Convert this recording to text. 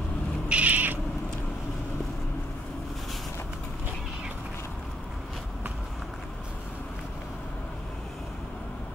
(no speech)